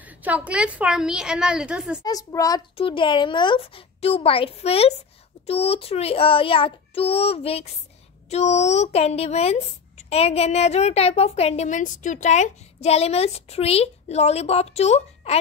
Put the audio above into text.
Chocolates for me and my little sister. Has brought 2 Dairy Milks, 2 Bite Fills, 2 Vicks, 2 Candymints, and another type of Candymints, 2 type, Jelly Milks 3, Lollipop 2, and